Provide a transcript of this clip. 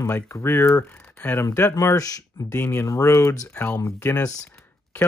Mike Greer, Adam Detmarsh, Damian Rhodes, Al McGinnis,